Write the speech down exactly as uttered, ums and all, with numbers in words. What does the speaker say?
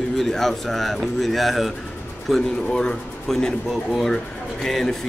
We really outside. We really out here putting in the order, putting in the bulk order, paying the fee.